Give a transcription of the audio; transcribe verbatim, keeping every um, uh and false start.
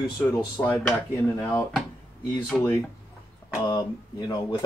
so it'll slide back in and out easily, um, you know, without.